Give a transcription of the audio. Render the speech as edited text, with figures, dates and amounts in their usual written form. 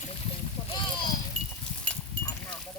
เป็นคนเลยอาบน้ำบ่ได้